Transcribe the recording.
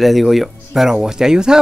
Le digo yo, pero vos te ayudás.